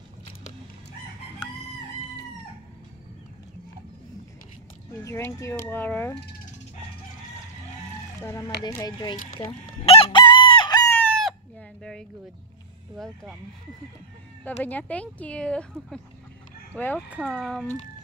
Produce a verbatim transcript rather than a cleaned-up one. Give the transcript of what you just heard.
You drink your water para ma-dehydrate ka. Ayan. Yan, very good. Welcome. Sabi niya, thank you. Welcome.